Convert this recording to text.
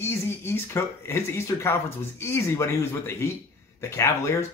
Easy East Coast. His Eastern Conference was easy when he was with the Heat, the Cavaliers.